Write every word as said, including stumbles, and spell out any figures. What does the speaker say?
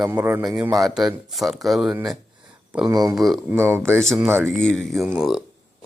നമ്പറുണ്ടെങ്കിൽ മാറ്റാൻ സർക്കാർ തന്നെ നിർദ്ദേശം നൽകിയിരിക്കുന്നത്.